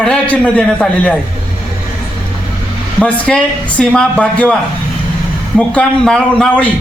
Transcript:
घड्याळ चिन्ह देण्यात आलेले आहे. मस्के सीमा भाग्यवान, मुक्काम नावळी.